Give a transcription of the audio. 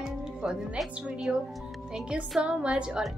For the next video. Thank you so much. और